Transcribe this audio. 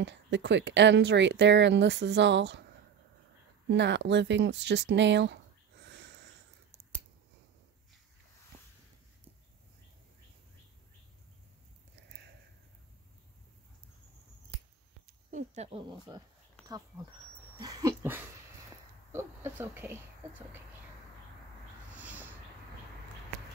The quick ends right there, and this is all not living, it's just nail. Ooh, that one was a tough one. Oh, that's okay. That's okay.